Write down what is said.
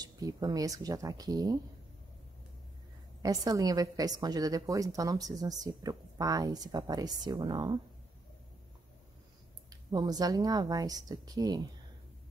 De pipa mesmo, que já tá aqui. Essa linha vai ficar escondida depois, então não precisa se preocupar aí se vai aparecer ou não. Vamos alinhavar isso daqui.